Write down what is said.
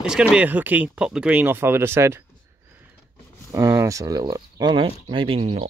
It's going to be a hooky. Pop the green off, I would have said. Let's have a little look. Oh, no, maybe not.